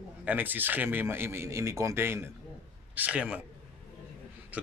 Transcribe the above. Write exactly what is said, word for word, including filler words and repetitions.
En ik zie schimmen in, in, in, in die container. Schimmen.